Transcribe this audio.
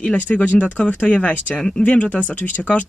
Ileś tych godzin dodatkowych, to je weźcie. Wiem, że to jest oczywiście koszt.